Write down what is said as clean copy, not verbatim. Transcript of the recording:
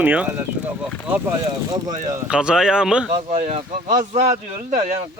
Ya. Hala şuna bak. Gaz ayağı, gaz ayağı. Kazaya mı? Gaz ayağı. Gaz diyoruz da yani.